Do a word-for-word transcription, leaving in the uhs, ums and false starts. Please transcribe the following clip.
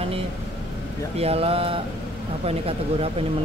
Ini piala apa ini, kategori apa ini?